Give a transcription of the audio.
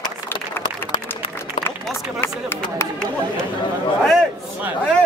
Não posso quebrar esse telefone. Aê! Aê!